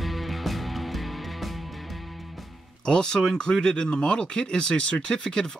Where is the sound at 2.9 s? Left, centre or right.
Centre.